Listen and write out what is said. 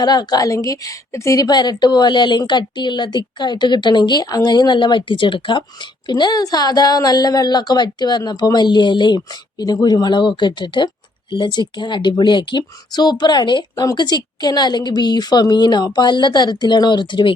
ആക്കാം, അല്ലെങ്കിൽ ഇത്തിരി പരട്ട് പോലെ അല്ലെങ്കിൽ കട്ടിയുള്ള തിക്കായിട്ട് കിട്ടണമെങ്കിൽ അങ്ങനെ നല്ല വറ്റിച്ചെടുക്കാം. പിന്നെ സാധാ നല്ല വെള്ളമൊക്കെ വറ്റി വന്നപ്പോൾ മല്ലിയിലയും പിന്നെ കുരുമുളകൊക്കെ ഇട്ടിട്ട് നല്ല ചിക്കൻ അടിപൊളിയാക്കി. സൂപ്പറാണ്. നമുക്ക് ചിക്കനോ അല്ലെങ്കിൽ ബീഫോ മീനോ പല തരത്തിലാണ് ഓരോരുത്തർ.